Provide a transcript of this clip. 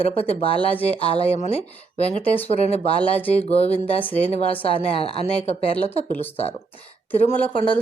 తిరుపతి బాలాజీ ఆలయమని, వెంకటేశ్వరుని బాలాజీ, గోవింద, శ్రీనివాస అనే అనేక పేర్లతో పిలుస్తారు. తిరుమల కొండలు.